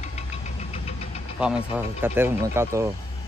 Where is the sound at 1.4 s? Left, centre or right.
Centre.